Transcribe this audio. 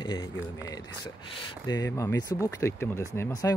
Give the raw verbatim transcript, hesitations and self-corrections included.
えー、有名です。で、まあ、滅亡期といってもですね、まあ、最後